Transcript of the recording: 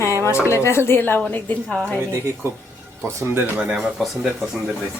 হ্যাঁ, মাসকলাই ডাল দিয়ে লাউ অনেকদিন খাওয়া হয়নি। দেখি খুব পছন্দের, মানে আমার পছন্দের রেসিপি।